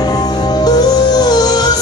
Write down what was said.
Ooh.